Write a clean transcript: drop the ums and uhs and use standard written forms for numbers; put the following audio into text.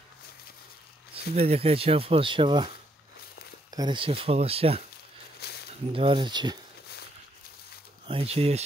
Se vede că aici a fost ceva care se folosea, deoarece aici este.